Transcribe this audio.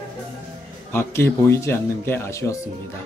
밖이 보이지 않는 게 아쉬웠습니다.